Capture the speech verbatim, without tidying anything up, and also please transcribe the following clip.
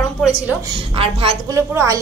গরম পড়েছিল, আর ভাতগুলো পুরো আলি।